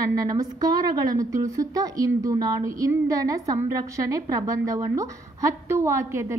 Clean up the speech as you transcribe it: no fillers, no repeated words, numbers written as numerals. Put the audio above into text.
ನನ್ನ ನಮಸ್ಕಾರಗಳನ್ನು ತಿಳಿಸುತ್ತಾ ಇಂದು ನಾನು ಇಂಧನ ಸಂರಕ್ಷಣೆ ಪ್ರಬಂಧವನ್ನು 10 ವಾಕ್ಯದಲ್ಲಿ.